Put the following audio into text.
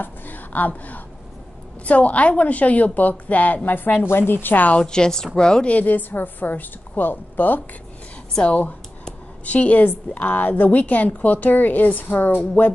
So I want to show you a book that my friend Wendy Chow just wrote. It is her first quilt book. So she is, The Weekend Quilter is her